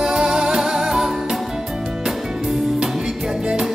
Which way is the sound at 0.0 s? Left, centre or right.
Centre.